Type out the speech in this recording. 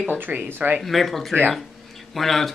Maple trees, right? Maple trees. Yeah. When I was